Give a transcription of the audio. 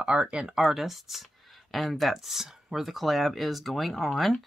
Art and Artists, and that's where the collab is going on.